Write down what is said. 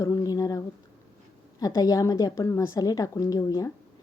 करून घेणार आहोत. आता यामध्ये आपण मसाले टाकून घेऊया.